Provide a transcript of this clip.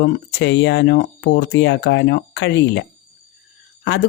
ചെയ്യാനോ പൂർത്തിയാക്കാനോ കഴിയില്ല. അത്.